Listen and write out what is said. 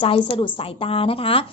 ใจสะดุดสายตานะคะ